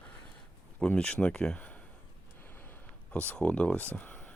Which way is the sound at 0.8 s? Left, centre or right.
Centre.